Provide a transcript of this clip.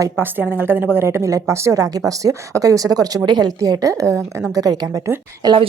White പാസ്തയാണ്. നിങ്ങൾക്ക് അതിന് പകരമായിട്ട് മില്ലറ്റ് പാസ്തയോ റാഗി പാസ്തയോ ഒക്കെ യൂസ് ചെയ്ത് കുറച്ചും കൂടി ഹെൽത്തി ആയിട്ട് നമുക്ക് കഴിക്കാൻ പറ്റും. എല്ലാ.